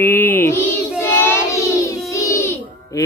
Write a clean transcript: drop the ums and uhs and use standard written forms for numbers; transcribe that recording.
री से ऋषि।